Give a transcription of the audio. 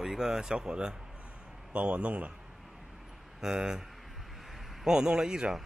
有一个小伙子帮我弄了，帮我弄了一张。